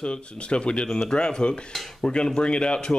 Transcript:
Hooks and stuff we did in the drive hook. We're going to bring it out to